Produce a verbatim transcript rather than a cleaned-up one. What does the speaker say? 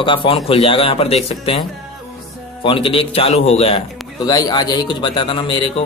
का फोन खुल जाएगा। यहाँ पर देख सकते हैं फोन के लिए चालू हो गया है। तो गाइस आज यही कुछ बताता ना मेरे को।